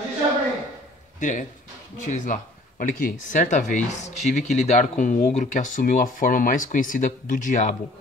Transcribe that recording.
Deixa eles lá. Olha aqui. Certa vez tive que lidar com um ogro que assumiu a forma mais conhecida do diabo.